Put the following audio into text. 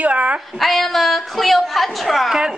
You are? I am a Cleopatra.